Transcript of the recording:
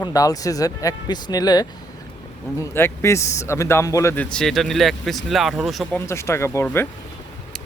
ডাল সিজন, এক পিস নিলে, এক পিস আমি দাম বলে দিচ্ছি, এটা নিলে এক পিস নিলে 1850 টাকা পড়বে।